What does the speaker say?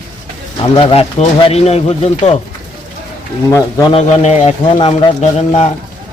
আমরা রাখতেও পারি না এই পর্যন্ত। জনগণে এখন আমরা ধরেন না।